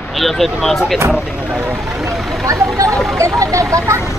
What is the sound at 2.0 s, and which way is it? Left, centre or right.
Speech, centre.